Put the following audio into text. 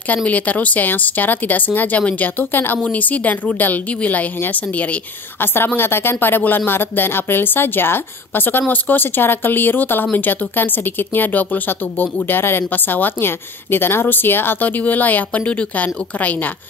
Militer Rusia yang secara tidak sengaja menjatuhkan amunisi dan rudal di wilayahnya sendiri. Astra mengatakan pada bulan Maret dan April saja, pasukan Moskow secara keliru telah menjatuhkan sedikitnya 21 bom udara dan pesawatnya di tanah Rusia atau di wilayah pendudukan Ukraina.